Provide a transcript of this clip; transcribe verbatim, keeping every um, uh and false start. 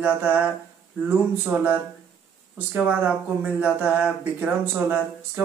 जाता है loom solar, उसके बाद आपको मिल जाता है विक्रम सोलर, उसके।